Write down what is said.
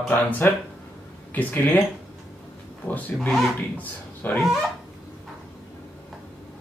आपका आंसर किसके लिए? Possibilities, sorry.